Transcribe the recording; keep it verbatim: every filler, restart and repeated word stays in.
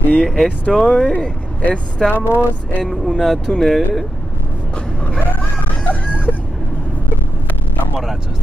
Y estoy, estamos en una túnel. Están borrachos.